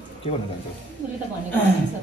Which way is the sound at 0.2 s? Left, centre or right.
Centre.